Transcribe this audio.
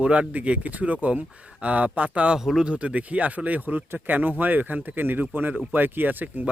গোড়ার দিকে কিছু রকম পাতা হলুদ হতে দেখি। আসলে এই হলুদটা কেন হয়, এখান থেকে নিরূপণের উপায় কি আছে, কিংবা